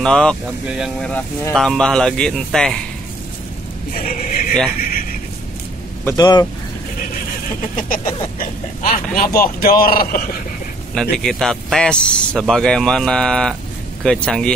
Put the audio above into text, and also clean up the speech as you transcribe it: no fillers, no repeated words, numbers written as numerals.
Sendok, ambil yang merahnya, tambah lagi enteh. Ya. Betul. Ah, ngabodor. Nanti kita tes sebagaimana kecanggihan.